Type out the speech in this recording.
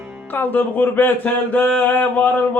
Kaldım gurbet elde varılmaz.